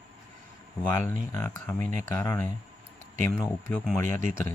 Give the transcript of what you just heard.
વાલ્વની આ ખામીને કારણે તેમનો ઉપયોગ મર્યાદિત રહે.